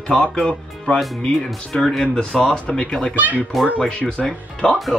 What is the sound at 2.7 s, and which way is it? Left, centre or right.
Speech, left.